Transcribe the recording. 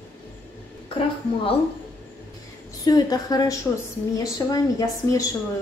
Крахмал. Все это хорошо смешиваем. Я смешиваю.